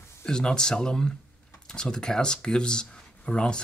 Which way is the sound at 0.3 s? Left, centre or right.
Left.